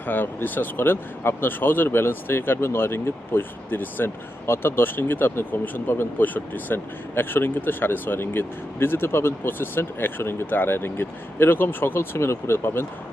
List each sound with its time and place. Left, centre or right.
0.0 s speech: left